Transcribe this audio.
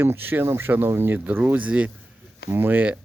Таким чином, шановні друзі, ми